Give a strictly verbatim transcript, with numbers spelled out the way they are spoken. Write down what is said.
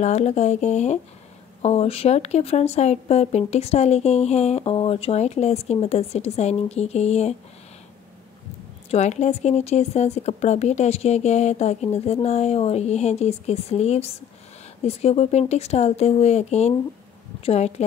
लगाए गए हैं और शर्ट के फ्रंट साइड पर पिंटिक्स डाली गई हैं और जॉइंट लेस की मदद से डिज़ाइनिंग की गई है। जॉइंट लेस के नीचे इस तरह से कपड़ा भी अटैच किया गया है ताकि नज़र ना आए। और ये हैं जी इसके स्लीव्स, जिसके ऊपर पिंटिक्स डालते हुए अगेन जॉइंट।